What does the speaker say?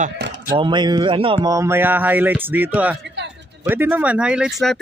Mukhang may highlights dito ah. Pwede naman, highlights natin.